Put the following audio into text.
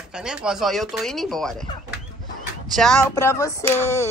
Fica nervosa, ó, eu tô indo embora. Tchau pra você.